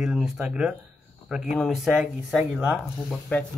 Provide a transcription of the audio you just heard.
Dele no Instagram. Pra quem não me segue, segue lá, @pets.